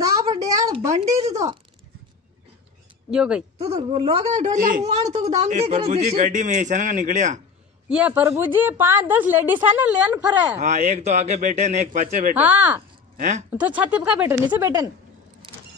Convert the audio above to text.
पर डेढ़ बंडी री तो। यो गई। तो लोग ने डोलिया मुआण तो दाम के करे। प्रभु जी गाड़ी में ऐसा ना निकलिया। ये प्रभु जी 5-10 लेडीज है ना लेन फरे। हाँ, एक तो आगे बैठे ने एक पाछे बैठे। हाँ। हैं? तो छाती पे का बैठे, नीचे बैठे।